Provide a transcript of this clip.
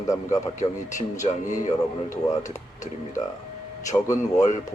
상담가 박경희 팀장이 여러분을 도와드립니다. 적은 월.